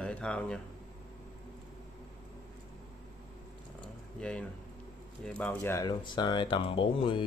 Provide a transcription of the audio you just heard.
Thể thao nha. Đó, dây nè, dây bao dài luôn, size tầm 40.